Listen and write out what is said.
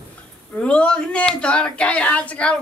लोग ने धरकाइ आजकल।